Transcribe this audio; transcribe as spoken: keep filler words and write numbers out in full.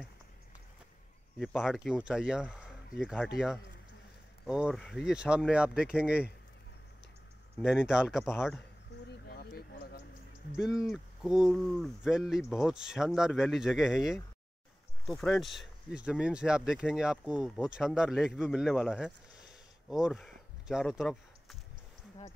ये पहाड़ की ऊंचाइयाँ, ये घाटियाँ, और ये सामने आप देखेंगे नैनीताल का पहाड़। बिल्कुल वैली, बहुत शानदार वैली जगह है ये। तो फ्रेंड्स, इस ज़मीन से आप देखेंगे आपको बहुत शानदार लेक व्यू मिलने वाला है और चारों तरफ।